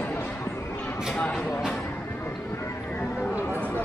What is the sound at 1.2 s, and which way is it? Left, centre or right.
Music, left.